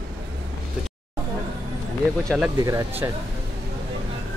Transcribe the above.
तो ये कुछ अलग दिख रहा है, अच्छा है।